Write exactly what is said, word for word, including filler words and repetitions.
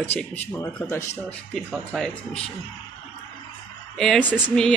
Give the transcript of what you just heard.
Çekmişim arkadaşlar. Bir hata etmişim. Eğer sesimi iyi